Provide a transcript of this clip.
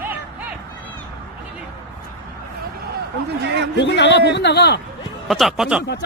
형준 뒤에, 형준. 보근 나가, 보근 나가. 바짝, 바짝. 바짝.